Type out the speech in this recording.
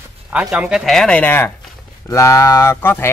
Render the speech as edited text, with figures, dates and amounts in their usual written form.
Ở trong cái thẻ này nè là có thẻ.